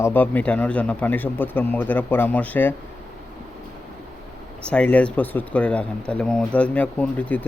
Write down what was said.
অভাব মেটানোর জন্য প্রাণী সম্পদ কর্মকর্তারা পরামর্শে সাইলেজ প্রস্তুত করে রাখেন। তাহলে মমতাজ মিয়া কোন ঋতুতে